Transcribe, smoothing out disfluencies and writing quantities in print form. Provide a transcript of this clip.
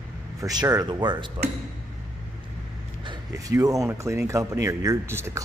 For sure the worst, but if you own a cleaning company or you're just a